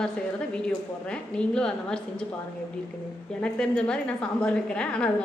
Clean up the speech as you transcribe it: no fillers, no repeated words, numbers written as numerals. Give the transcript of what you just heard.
செய்கிறத வீடியோ போடுறேன். நீங்களும் அந்த மாதிரி செஞ்சு பாருங்கள் எப்படி இருக்குன்னு. எனக்கு தெரிஞ்ச மாதிரி நான் சாம்பார் வைக்கிறேன், ஆனால் அது.